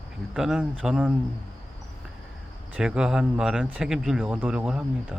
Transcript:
일단은 저는 제가 한 말은 책임지려고 노력을 합니다.